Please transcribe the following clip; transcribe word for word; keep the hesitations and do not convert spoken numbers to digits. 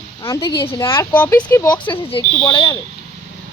আনতে গিয়েছিলেন। আর ক পিস কি বক্স এসেছে একটু বলা যাবে?